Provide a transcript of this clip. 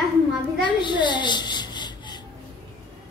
ما بيضل.